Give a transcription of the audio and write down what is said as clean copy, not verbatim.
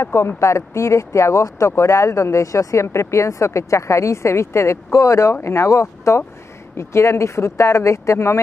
Compartir este agosto coral, donde yo siempre pienso que Chajarí se viste de coro en agosto, y quieran disfrutar de este momento.